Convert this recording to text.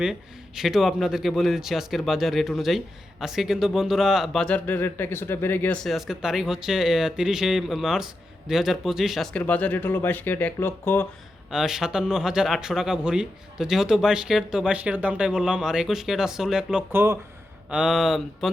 সেটাও আপনাদেরকে বলে দিচ্ছি আজকের বাজার রেট অনুযায়ী। আজকে কিন্তু বন্ধুরা বাজার রেটটা কিছুটা বেড়ে গিয়েছে। আজকের তারিখ হচ্ছে 30শে মার্চ 2025। আজকের বাজার রেট হলো 22 ক্যারেট 1,57,800 টাকা ভরি। তো যেহেতু 22 ক্যারেট, তো 22 ক্যারেটের দামটাই বললাম। আর 21 ক্যারেট আসছে হলো 1 লক্ষ।